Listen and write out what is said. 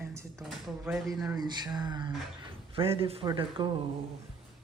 And si Toto, ready na rin siya. Ready for the go.